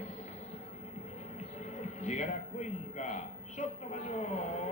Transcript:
Llegará Cuenca, Sotomayor.